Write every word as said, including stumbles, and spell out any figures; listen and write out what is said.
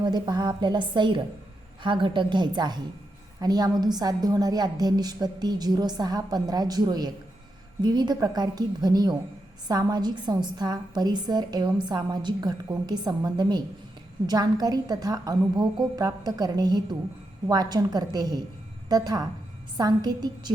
मध्ये पहा, आपल्याला सैर हा घटक घ्यायचा आहे आणि यामधून साध्य होणारी अध्ययन निष्पत्ती झिरो सहा पंधरा झिरो एक. विविध प्रकार की ध्वनियों, सामाजिक संस्था, परिसर एवं सामाजिक घटकों के संबंध में जानकारी तथा अनुभव को प्राप्त करने हेतु वाचन करते हैं तथा सांकेतिक.